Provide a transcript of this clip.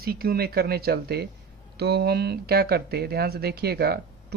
में करने चलते तो हम क्या करते, ध्यान से देखिएगा।